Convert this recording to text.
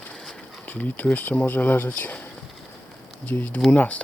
Czyli tu jeszcze może leżeć gdzieś 12.